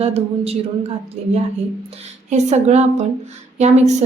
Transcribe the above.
धुवून चिरून घातलेली आहे. हे सगळं आपण या मिक्सर.